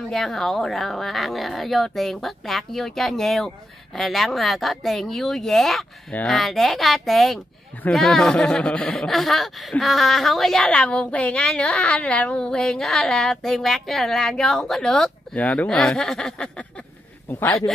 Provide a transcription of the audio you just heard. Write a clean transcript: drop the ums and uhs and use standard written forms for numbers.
Giang hồ rồi mà ăn vô tiền phát đạt vô cho nhiều, đặng là có tiền vui vẻ, để ra tiền chứ không có dám làm buồn phiền ai nữa, là buồn phiền là tiền bạc làm vô không có được. Dạ đúng rồi. Còn khoái.